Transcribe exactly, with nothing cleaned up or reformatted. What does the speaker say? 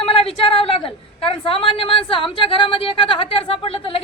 मला विचारावं लागेल, कारण सामान्य माणसं आमच्या घरामध्ये एखादा हत्यार सापडलं तर लगेच.